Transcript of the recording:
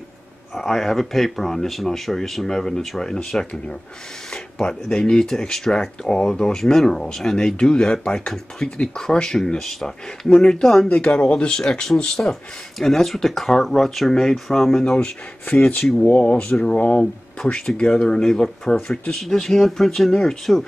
I have a paper on this, and I'll show you some evidence right in a second here. But they need to extract all of those minerals, and they do that by completely crushing this stuff. When they're done, they got all this excellent stuff. And that's what the cart ruts are made from, and those fancy walls that are all pushed together and they look perfect. There's handprints in there too.